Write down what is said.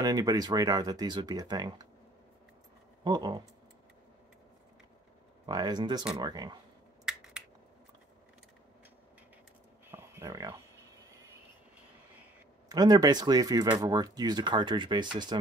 On anybody's radar that these would be a thing. Uh-oh. Why isn't this one working? Oh, there we go. And they're basically, if you've ever used a cartridge-based system,